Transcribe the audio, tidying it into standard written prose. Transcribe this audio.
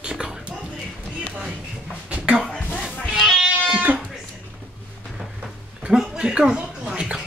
Keep going. What would it be like? Keep going. Keep going. Come on, keep going. Keep going.